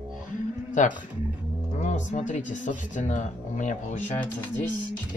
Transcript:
Так, ну смотрите, собственно, у меня получается здесь.